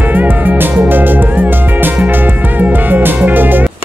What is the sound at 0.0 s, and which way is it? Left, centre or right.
Music, right.